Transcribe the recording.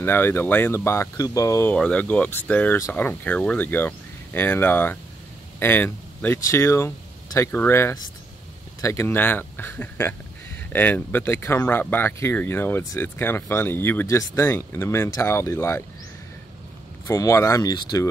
And they'll either lay in the Bikubo or they'll go upstairs. I don't care where they go. And they chill, take a rest, take a nap. But they come right back here. You know, it's kind of funny. You would just think in the mentality, like from what I'm used to